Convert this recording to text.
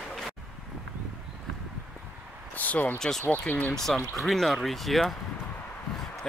So I'm just walking in some greenery here.